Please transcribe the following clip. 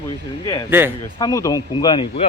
보이시는 게 네. 사무동 본관이고요.